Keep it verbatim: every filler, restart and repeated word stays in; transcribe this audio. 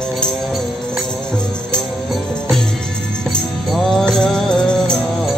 Hare.